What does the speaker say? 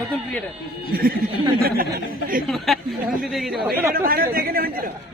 নতুন ক্রিয়েটার।